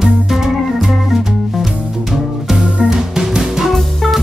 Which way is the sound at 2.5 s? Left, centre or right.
Right.